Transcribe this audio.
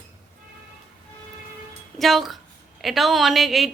যাই হোক, এটাও অনেক। এই।